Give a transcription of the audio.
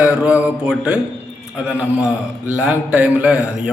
ரூபாவை போட்டு அதை நம்ம லாங் டைமில் அது.